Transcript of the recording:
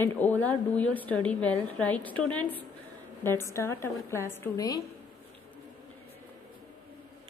And all are do your study well, right students? Let's start our class today.